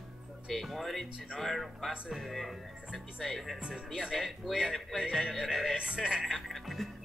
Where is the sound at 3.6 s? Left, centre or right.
Right.